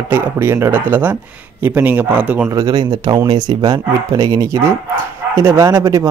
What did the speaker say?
அப்படின்ற இடத்துல தான் இப்போ நீங்கள் பார்த்து கொண்டிருக்கிற இந்த down AC van விற்பனைக்கு நிற்கிது. இந்த வேனை பற்றி.